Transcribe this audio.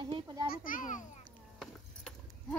हे पहिले आधी पहिले।